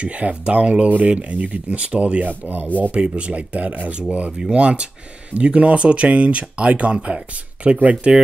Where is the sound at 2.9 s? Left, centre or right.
Right.